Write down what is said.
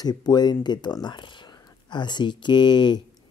Se pueden detonar. Así que.